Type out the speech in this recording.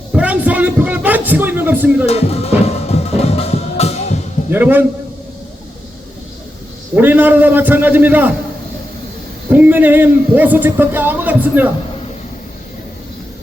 프랑스 올림픽을 망치고 있는 것입니다, 여러분. 여러분, 우리나라도 마찬가지입니다. 국민의힘 보수 집밖에 아무도 없습니다.